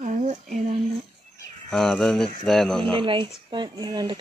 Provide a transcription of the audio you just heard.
അത് ഏതാണ്ട് ആ, അത് ഇതായെന്ന് ലൈഫ് സ്പാൻ ഏതാണ്ട്.